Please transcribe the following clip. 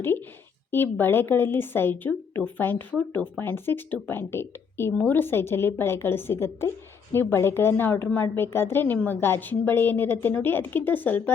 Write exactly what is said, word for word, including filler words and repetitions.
ಈ ಬಳೆಗಳಲ್ಲಿ size two point four, two point six, two point eight ಈ ಮೂರು ಸೈಜಲ್ಲಿ ಬಳೆಗಳು ಸಿಗುತ್ತೆ. ನೀವು ಬಳೆಗಳನ್ನು ಆರ್ಡ್ರ್ ಮಾಡಬೇಕಾದ್ರೆ ನಿಮ್ಮ ಗಾಜಿನ ಬಳೆ ಏನಿರುತ್ತೆ ನೋಡಿ, ಅದಕ್ಕಿಂತ ಸ್ವಲ್ಪ.